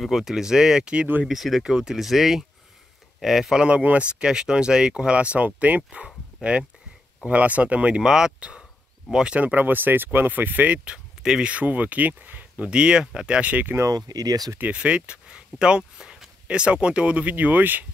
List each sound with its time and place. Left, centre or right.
0.0 s speech: centre
1.2 s speech: centre
3.6 s speech: right
8.0 s speech: centre
9.4 s speech: right
11.2 s speech: centre
11.5 s speech: right
12.6 s speech: centre
13.5 s speech: right
13.7 s speech: right
14.6 s speech: right